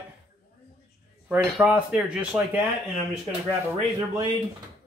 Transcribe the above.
Right across there, just like that. And I'm just going to grab a razor blade.